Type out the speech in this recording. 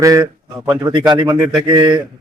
পঞ্চবটী কালী মন্দির থেকে।